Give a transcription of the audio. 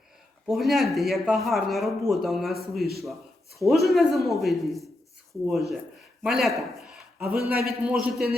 Погляньте, яка гарна робота у нас вийшла. Схоже на зимовий ліс? Схоже. Малята, а ви навіть можете не